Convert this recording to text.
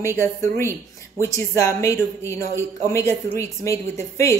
Omega-3, which is made of, omega-3, it's made with the fish.